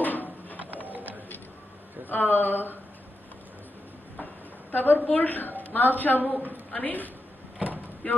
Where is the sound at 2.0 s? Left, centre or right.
Left.